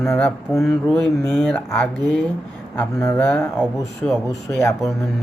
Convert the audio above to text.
আপনারা 15ই মের আগে আপনারা অবশ্যই অবশ্যই অ্যাপয়েন্টমেন্ট।